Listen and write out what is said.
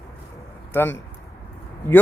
Dann.